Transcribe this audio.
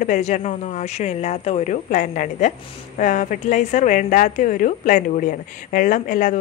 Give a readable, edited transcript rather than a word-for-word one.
പരിചരണമൊന്നും ആവശ്യമില്ലാത്ത ഒരു പ്ലാന്റാണിത്. ഫെർട്ടിലൈസർ വേണ്ടാത്ത ഒരു പ്ലാന്റ് കൂടിയാണ്. വെള്ളം എല്ലാ